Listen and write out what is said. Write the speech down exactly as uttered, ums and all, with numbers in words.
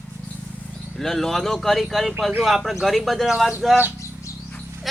એટલે લોનો કરી કરી પછી આપણે ગરીબ જ રહેવાનું છે.